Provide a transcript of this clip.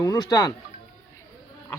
অনুষ্ঠান।